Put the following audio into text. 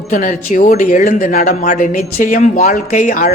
புத்துணர்ச்சியோடு எழுந்து நடமாடு. நிச்சயம் வாழ்க்கை.